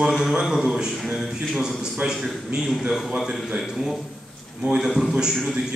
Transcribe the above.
Створене нове кладовище, необхідно забезпечити мінімум, де ховати людей. Тому мова йде про те, що люди, які